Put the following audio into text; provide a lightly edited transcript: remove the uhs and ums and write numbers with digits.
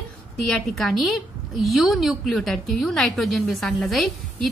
ती या ठिकाणी you nucleotide किंवा you nitrogen base आणला जाईल.